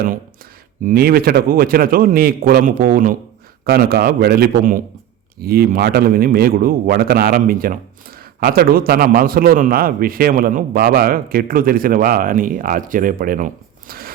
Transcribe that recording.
నీవెచ్చటకు వచ్చినచో నీ కులము పోవును, కనుక వెడలిపొమ్ము. ఈ మాటలు విని మేఘుడు వణకనారంభించెను. అతడు తన మనసులోనున్న విషయములను బాబా కెట్లు తెలిసినవా అని ఆశ్చర్యపడెను.